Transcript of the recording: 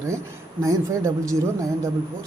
950094.